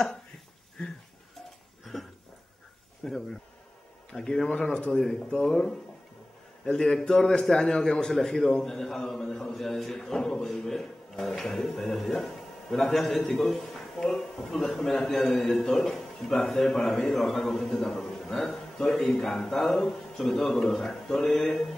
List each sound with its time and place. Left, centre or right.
1.9 s a sound: centre
3.0 s a man's voice: centre
4.7 s a man's voice: left; by 21.5 s centre